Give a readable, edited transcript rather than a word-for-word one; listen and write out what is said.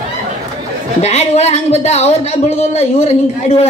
ಗಾಡಿ ಒಳಗೆ ಹಂಗ ಬಿದ್ದ ಅವ್ರ ಬೀಳುದಿಲ್ಲ, ಇವ್ರ ಹಿಂಗ ಗಾಡಿ ಒಳಗೆ.